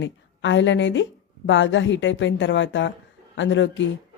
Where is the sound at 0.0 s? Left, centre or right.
Left.